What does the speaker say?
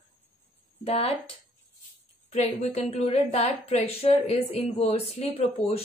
that pressure is inversely proportional.